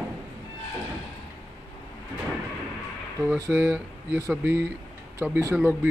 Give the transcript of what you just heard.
तो वैसे ये सभी चाबी से लॉक भी।